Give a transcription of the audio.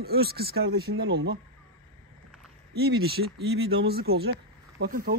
Öz kız kardeşinden olma. İyi bir dişi, iyi bir damızlık olacak. Bakın tavuk.